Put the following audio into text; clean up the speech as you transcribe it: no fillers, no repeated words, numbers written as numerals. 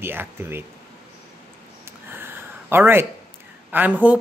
Deactivate. All right. I'm hoping.